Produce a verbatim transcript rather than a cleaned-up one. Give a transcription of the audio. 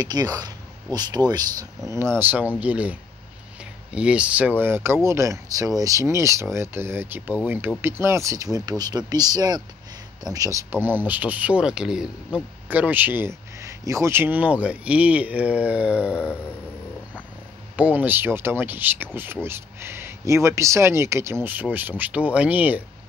Таких устройств на самом деле есть целая колода, целое семейство. Это типа Вымпел пятнадцать, Вымпел сто пятьдесят, там сейчас, по-моему, сто сорок или, ну, короче, их очень много. И э, полностью автоматических устройств. И в описании к этим устройствам, что они